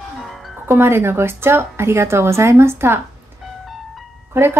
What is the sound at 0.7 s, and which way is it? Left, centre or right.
A woman's voice, right.